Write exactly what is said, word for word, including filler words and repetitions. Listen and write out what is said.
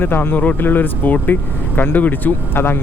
താനൂർ റോട്ടിലുള്ള ഒരു സ്പോട്ട് കണ്ടുപിടിച്ചു. അത്.